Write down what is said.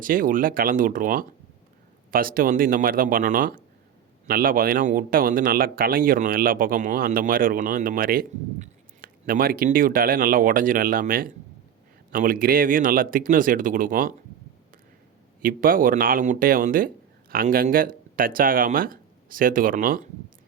வச்சு உள்ளே கலந்து விட்ருவோம். ஃபஸ்ட்டு வந்து இந்த மாதிரி தான் பண்ணணும். நல்லா பார்த்திங்கன்னா முட்டை வந்து நல்லா கலங்கிடணும் எல்லா பக்கமும், அந்த மாதிரி இருக்கணும். இந்த மாதிரி கிண்டி விட்டாலே நல்லா உடஞ்சிரும் எல்லாமே. நம்மளுக்கு கிரேவியும் நல்லா திக்னஸ் எடுத்து கொடுக்கும். இப்போ ஒரு 4 முட்டையை வந்து அங்கங்கே டச் ஆகாமல் சேர்த்துக்கிறணும்.